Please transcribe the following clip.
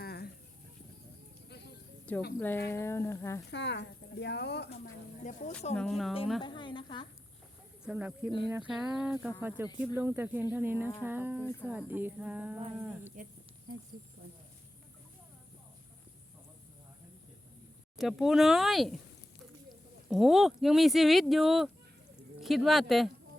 จบแล้วนะคะ ค่ะ เดี๋ยวปูส่ง น้องๆ คลิปเต็ม นะ ไปให้นะคะ สำหรับคลิปนี้นะคะ ก็ขอจบคลิปลงแต่เพียงเท่านี้นะคะ สวัสดีค่ะ ให้ชิดก่อน เจ้าปูน้อย โอ้โหยังมีชีวิตอยู่ คิดว่าแต่